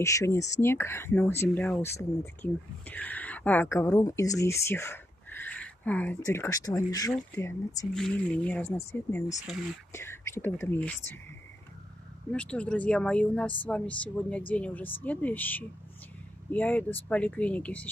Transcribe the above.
Еще не снег, но земля услана таким ковром из листьев. Только что они желтые, но тем не менее не разноцветные, но все равно что-то в этом есть. Ну что ж, друзья мои, у нас с вами сегодня день уже следующий. Я иду с поликлиники.